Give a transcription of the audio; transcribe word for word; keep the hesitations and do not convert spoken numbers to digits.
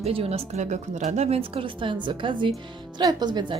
Odwiedził nas kolega Konrada, więc korzystając z okazji trochę pozwiedzaliśmy.